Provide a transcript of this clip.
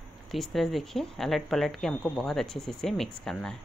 तो इस तरह से देखिए अलट पलट के हमको बहुत अच्छे से इसे मिक्स करना है।